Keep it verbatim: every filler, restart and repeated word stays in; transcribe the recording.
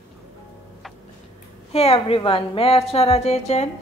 Hey everyone, मैं अर्चना राजेश जैन।